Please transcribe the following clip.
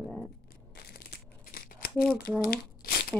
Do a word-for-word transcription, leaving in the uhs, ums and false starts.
Little girl.